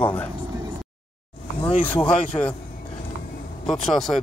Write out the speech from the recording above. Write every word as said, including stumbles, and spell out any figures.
No i słuchajcie, to trzeba sobie